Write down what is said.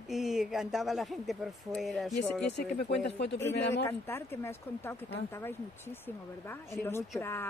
Y cantaba la gente por fuera. ¿Y ese que me cuentas fue tu primer amor? Y lo de cantar, que me has contado que cantabais muchísimo, ¿verdad? En los Sí, mucho.